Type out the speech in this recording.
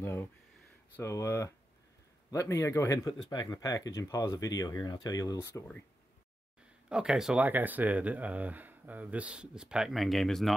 Though. So let me go ahead and put this back in the package and pause the video here, and I'll tell you a little story. Okay, so like I said, this Pac-Man game is not